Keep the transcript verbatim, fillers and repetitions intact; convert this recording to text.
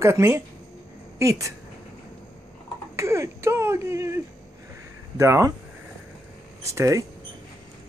At me. Eat. Good doggy. Down. Stay.